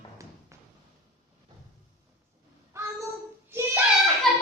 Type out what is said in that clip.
А ну,